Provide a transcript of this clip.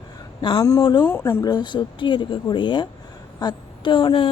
நாமளும் நம்மளை சுற்றி இருக்கக்கூடிய அத்தனை.